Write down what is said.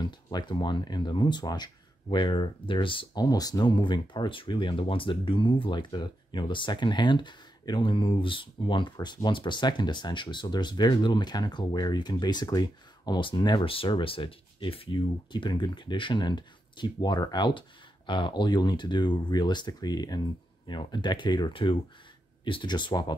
Like the one in the MoonSwatch, where there's almost no moving parts really, and the ones that do move, like the, you know, the second hand, it only moves once per second essentially. So there's very little mechanical wear. You can basically almost never service it if you keep it in good condition and keep water out. All you'll need to do realistically in, you know, a decade or two is to just swap out.